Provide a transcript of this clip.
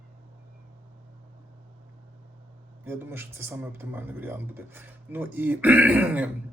Я думаю, що це саме оптимальний варіант буде. Ну і